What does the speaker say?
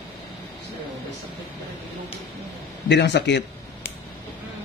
Sir, may sakit na rin. Di lang sakit.